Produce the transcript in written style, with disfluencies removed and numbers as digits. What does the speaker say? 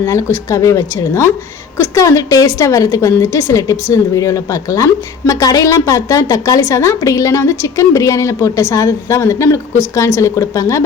அதனால குஸ்காவே வச்சுருந்தோம். குஸ்கா வந்து டேஸ்ட்டாக வர்றதுக்கு வந்துட்டு சில டிப்ஸ் இந்த வீடியோவில் பார்க்கலாம். நம்ம கடையெல்லாம் பார்த்தா தக்காளி சாதம், அப்படி இல்லைன்னா வந்து சிக்கன் பிரியாணியில் போட்ட சாதத்தை தான் வந்துட்டு நம்மளுக்கு குஸ்கான்னு சொல்லி கொடுப்பாங்க.